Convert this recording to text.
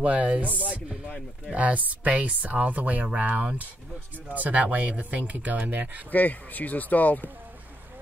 Was space all the way around, so that way the thing could go in there. Okay, she's installed.